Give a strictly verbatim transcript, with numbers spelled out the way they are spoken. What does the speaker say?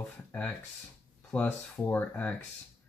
X plus four x.